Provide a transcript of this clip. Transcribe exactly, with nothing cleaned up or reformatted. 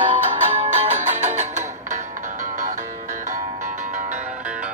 (no speech)